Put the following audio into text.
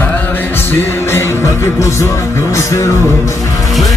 Stare insieme in qualche posto acconterò.